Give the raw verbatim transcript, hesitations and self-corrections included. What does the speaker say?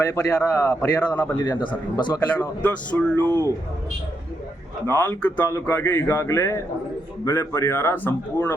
ಬೆಳೆ ಪರಿಹಾರ ಪರಿಹಾರ ಧನ ಬಂದಿದೆ ಅಂತ ಸರ್ ಬಸವ ಕಲ್ಯಾಣ. ಶುದ್ಧ ಸುಳ್ಳು. ನಾಲ್ಕು ತಾಲೂಕಾಗೆ ಈಗಾಗಲೇ ಬೆಳೆ ಪರಿಹಾರ ಸಂಪೂರ್ಣ.